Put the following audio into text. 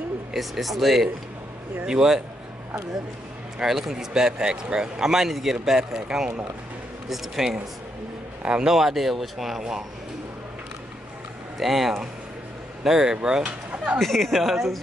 It's lit. Yeah. You what? I love it. All right, look at these backpacks, bro. I might need to get a backpack. I don't know. Just depends. I have no idea which one I want. Damn. Nerd, bro. I know.